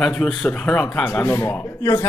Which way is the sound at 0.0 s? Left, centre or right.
Centre.